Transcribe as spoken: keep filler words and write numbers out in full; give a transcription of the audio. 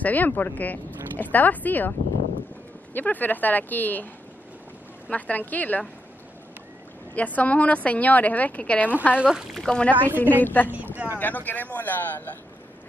Bien porque está vacío. Yo prefiero estar aquí más tranquilo. Ya somos unos señores, ¿ves? Que queremos algo como una piscinita. Ya no queremos la, la...